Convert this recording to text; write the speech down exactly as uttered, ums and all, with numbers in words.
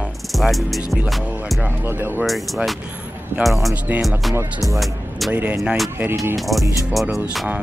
A lot of people just be like, oh, I, I love that work. Like, y'all don't understand. Like, I'm up to like late at night editing all these photos. Um,